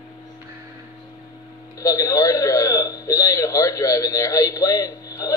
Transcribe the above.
Fucking hard drive. There's not even a hard drive in there. How you playing?